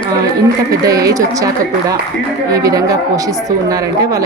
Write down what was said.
ఇంత పెద్ద ఏజ్ వచ్చాక కూడా ఈ విధంగా పోషిస్తూ ఉన్నారంటే వాళ్ళ.